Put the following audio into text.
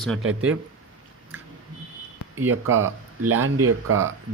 చూసినట్లయితే ఈ యొక్క ల్యాండ్ యొక్క.